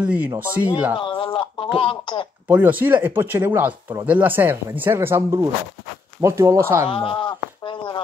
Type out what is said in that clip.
Sila, Pollino, Sila e poi ce n'è un altro, della Serre, di Serre San Bruno. Molti non lo sanno. Ah,